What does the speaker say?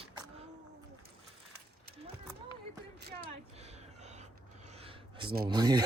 У мене ноги тремтять. Знов ми.